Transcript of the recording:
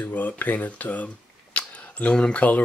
To paint it aluminum color.